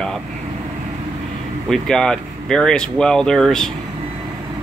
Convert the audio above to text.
We've got various welders.